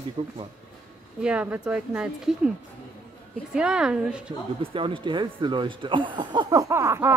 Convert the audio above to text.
Guck mal. Ja, was soll ich denn da jetzt kicken? Ich sehe ja nichts. Du bist ja auch nicht die hellste Leuchte.